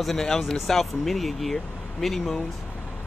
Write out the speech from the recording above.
I was in the South for many a year, many moons.